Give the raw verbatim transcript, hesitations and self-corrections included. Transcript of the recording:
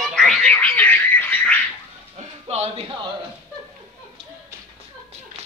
跑掉了。